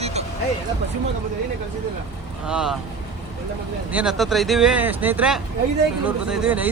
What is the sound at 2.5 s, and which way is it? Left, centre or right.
Speech, centre.